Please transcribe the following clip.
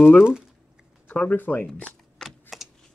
Blue, Calgary Flames.